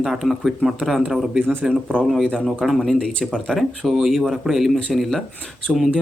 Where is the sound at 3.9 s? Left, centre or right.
Centre.